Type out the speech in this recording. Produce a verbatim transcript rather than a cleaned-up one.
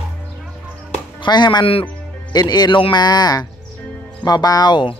ค่อยให้มันเอ็นเอ็นลงมา เบาๆ